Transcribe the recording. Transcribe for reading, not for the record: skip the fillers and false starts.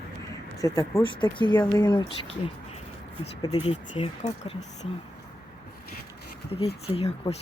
Це також такі ялиночки. Ось подивіться, яка краса. Дивіться, як ось.